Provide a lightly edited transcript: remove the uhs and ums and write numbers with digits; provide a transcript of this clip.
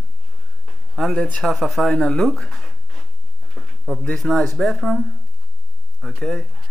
And let's have a final look of this nice bathroom. Okay.